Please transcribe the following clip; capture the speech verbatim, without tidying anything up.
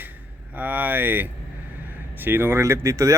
Ay. Sinong relate dito?